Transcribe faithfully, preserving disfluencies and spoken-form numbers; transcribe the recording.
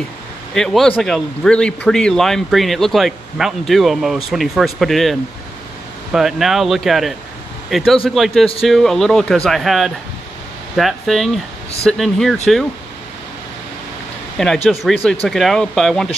It was like a really pretty lime green. It looked like Mountain Dew almost when you first put it in. But now look at it. It does look like this too, a little, because I had that thing sitting in here too. And I just recently took it out, but I wanted to